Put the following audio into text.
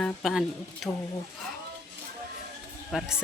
Paniudto para sa.